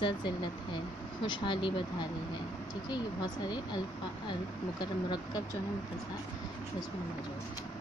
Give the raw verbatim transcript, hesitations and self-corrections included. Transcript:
ज़िल्लत है, खुशहाली बदहाली है, ठीक है। ये बहुत सारे अल्फा मुरक्कब जो है मुतज़ाद उसमें मौजूद है।